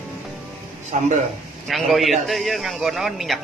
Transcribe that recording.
Sambel. Nganggo ieu teh ieu nganggo naon, minyak.